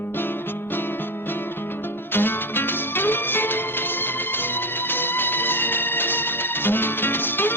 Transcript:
(no speech)